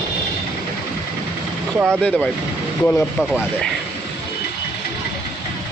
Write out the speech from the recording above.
खुआ दे भाई गोलगप्पा खुआ दे।